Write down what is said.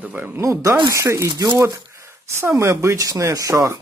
Ну, дальше идет самые обычные шахматы.